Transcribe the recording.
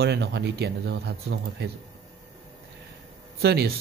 默认的话，你点了之后，它自动会配置。这里是。